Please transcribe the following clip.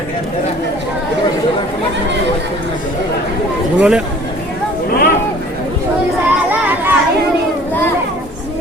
બોલો લે.